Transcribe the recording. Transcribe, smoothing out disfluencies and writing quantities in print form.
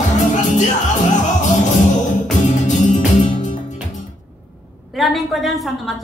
フラメンコダンサーの松